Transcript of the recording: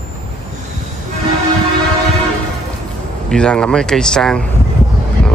Đi ra ngắm cái cây sang.